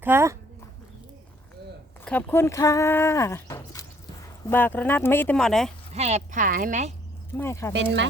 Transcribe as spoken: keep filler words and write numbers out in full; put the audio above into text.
ค่ะ ขอบคุณค่ะ บากระนัดไม่อิตหมอไหน แหบผ่าให้ไหม ไม่ค่ะ เป็นไหม